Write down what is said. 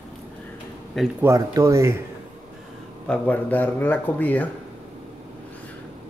El cuarto para guardar la comida.